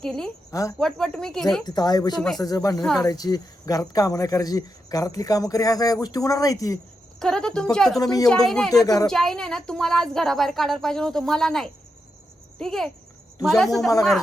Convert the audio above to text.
केली? हा? वटवट मी केली. जर तिथं आई बशी बसायचं, भांडणं काढायची, घरात कामं नाही करायची, घरातली कामं करी, ह्या सगळ्या गोष्टी होणार नाही ती. खरं तर तुमच्या फक्त तुला मी एवढंच तुमची आई नाही ना, बोलतोय घरात. तुमची आई नाही ना तुम्हाला आज घराबाहेर काढायला पाहिजे होतं, मला नाही. ठीक आहे, मला सुद्धा तुझ्यामुळं मला.